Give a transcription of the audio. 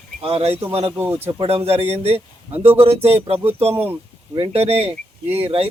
ఆ రైతు మనకు చెప్పడం జరిగింది. అందుగురించే ప్రభుత్వము వెంటనే ఈ రైతు.